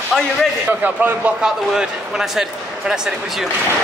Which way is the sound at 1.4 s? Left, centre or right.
Centre.